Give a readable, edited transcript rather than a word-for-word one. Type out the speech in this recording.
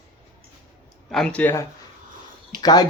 आमचे हा काय.